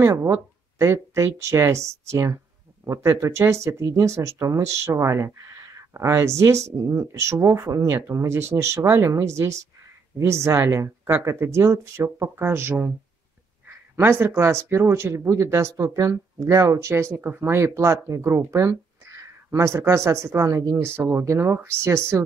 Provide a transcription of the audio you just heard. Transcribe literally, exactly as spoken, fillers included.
Вот этой части. Вот эту часть, это единственное, что мы сшивали. А здесь швов нету. Мы здесь не сшивали, мы здесь вязали. Как это делать, все покажу. Мастер-класс в первую очередь будет доступен для участников моей платной группы. Мастер-класс от Светланы и Дениса Логиновых. Все ссылки.